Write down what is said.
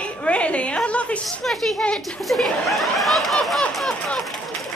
Really, I love his sweaty head.